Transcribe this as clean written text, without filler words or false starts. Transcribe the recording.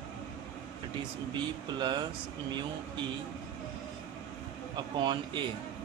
That is B plus mu E upon A.